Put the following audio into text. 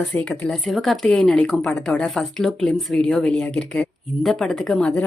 இயக்கத்துல சிவகார்த்திகேயன் நடிக்கும் படத்தோட first look glimpse video வெளியாகிருக்கு. இந்த படத்துக்கு மதுரை.